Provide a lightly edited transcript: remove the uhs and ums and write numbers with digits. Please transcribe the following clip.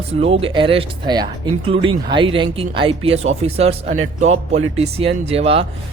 Log arrest થયા, including high ranking IPS officers અને ટોપ politician જેવા.